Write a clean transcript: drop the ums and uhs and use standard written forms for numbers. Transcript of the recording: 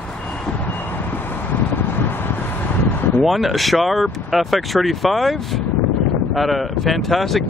One Sharp FX35 at a fantastic